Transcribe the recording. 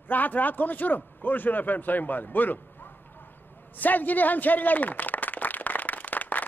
Rahat rahat konuşurum. Konuşun efendim Sayın Valim. Buyurun. Sevgili hemşerilerim.